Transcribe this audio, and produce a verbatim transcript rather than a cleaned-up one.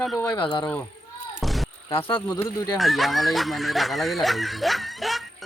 ভাই বাজারও রাস্তাত মধুর দুইটা খাইয়া আমার এই মানে লাগালাগি লাগাইছে।